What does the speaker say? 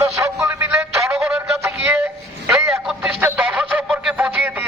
সকলে মিলে জনগণের কাছে গিয়ে এই 31টা দফা সম্পর্কে বুঝিয়ে দিয়ে।